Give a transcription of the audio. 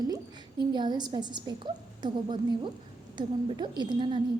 ನಿಮ್ಗೆ ಯಾವುದೇ ಸ್ಪೈಸಸ್ ಬೇಕೋ ತೊಗೋಬೋದು ನೀವು. ತೊಗೊಂಡ್ಬಿಟ್ಟು ಇದನ್ನು ನಾನು.